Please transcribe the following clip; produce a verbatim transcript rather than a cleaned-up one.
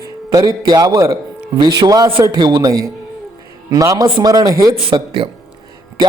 तरी त्यावर विश्वास ठेवू नये. नामस्मरण हेच सत्य.